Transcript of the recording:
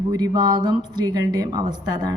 ഭൂരിഭാഗം സ്ത്രീകളുടെയും അവസ്ഥ അതാണ്.